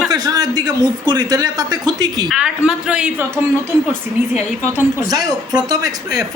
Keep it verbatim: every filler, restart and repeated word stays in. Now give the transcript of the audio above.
প্রফেশনের দিকে মুভ করি, তাহলে তাতে ক্ষতি কি? আর্ট মাত্র এই প্রথম নতুন করছি, নিজে এই প্রথম করছি। যাই হোক, প্রথম।